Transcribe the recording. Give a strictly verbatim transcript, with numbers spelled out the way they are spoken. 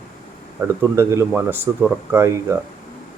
അടുത്തുണ്ടെങ്കിലും മനസ്സ് തുറക്കായ്ക.